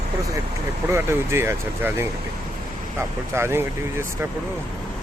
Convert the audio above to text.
ఎప్పుడు అట్లా యూజ్ చేయాలి ఛార్జింగ్ పెట్టి. అప్పుడు ఛార్జింగ్ పెట్టి యూజ్ చేసేటప్పుడు.